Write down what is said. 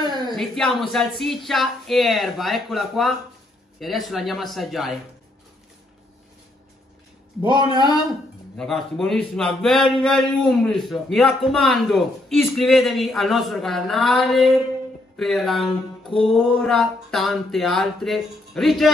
Mettiamo salsiccia e erba, eccola qua. E adesso la andiamo a assaggiare. Buona? Ragazzi, buonissima, very very umbris. Mi raccomando, iscrivetevi al nostro canale per ancora tante altre ricette.